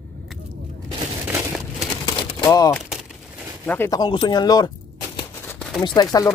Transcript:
Oo. Nakita kong gusto niyan, lure. Umistrike sa lure.